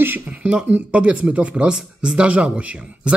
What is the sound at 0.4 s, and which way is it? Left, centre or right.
Speech, right.